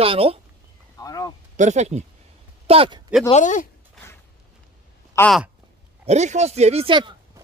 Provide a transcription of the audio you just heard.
Ano? Ano. Perfektní. Tak, je to tady? A rychlost je víc jak.